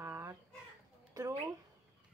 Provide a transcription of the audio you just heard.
4.